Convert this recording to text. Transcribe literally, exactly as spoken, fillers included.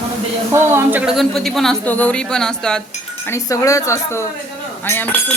हो, आमच्याकडे गणपती पण असतो, गौरी पण असतात आणि सगळंच असतं. आणि आमच्या.